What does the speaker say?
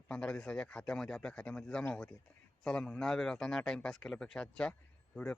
15 दिवसाच्या खात्यामध्ये आपल्या खात्यामध्ये जमा होते. चला मग ना वेळ आता ना टाईमपास केल्यापेक्षा आजच्या व्हिडिओ.